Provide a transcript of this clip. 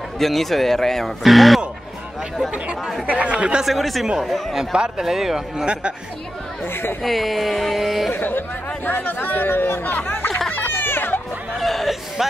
Dionisio de Herrera. ¿Seguro? ¿Estás segurísimo? En parte le digo. No sé.